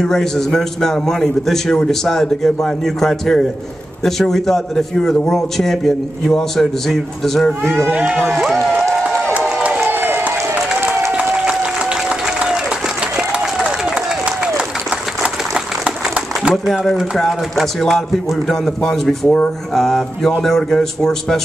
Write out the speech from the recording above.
Who raises the most amount of money, but this year we decided to go by a new criteria. This year we thought that if you were the world champion, you also deserved to be the Holy Plunge King. Looking out over the crowd, I see a lot of people who've done the plunge before. You all know what it goes for, special.